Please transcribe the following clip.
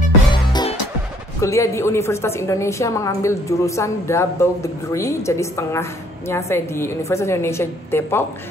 Kuliah di Universitas Indonesia mengambil jurusan double degree, jadi setengahnya saya di Universitas Indonesia Depok.